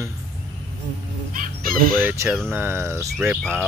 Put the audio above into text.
Pues le puede echar unas Red.